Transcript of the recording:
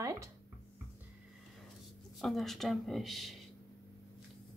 Und da stempel ich.